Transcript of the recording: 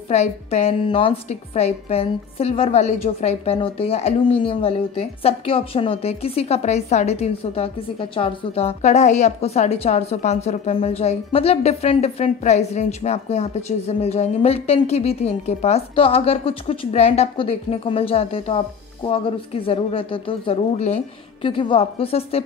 Fry pan, non stick fry pan, silver वाले जो fry pan होते हैं या एल्यूमिनियम वाले होते हैं, सबके ऑप्शन होते हैं। किसी का प्राइस 350 था, किसी का 400 था। कढ़ाई आपको 450, 500 रुपये मिल जाएगी। मतलब different different price range में आपको यहाँ पे चीज़ें मिल जाएंगी। मिल्टन की भी थी इनके पास। तो अगर कुछ कुछ ब्रांड आपको देखने को मिल जाते हैं तो आपको अगर उसकी ज़रूरत है तो ज़रूर लें, क्योंकि वो आपको सस्ते।